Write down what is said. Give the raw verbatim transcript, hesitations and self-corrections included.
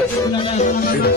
(no speech)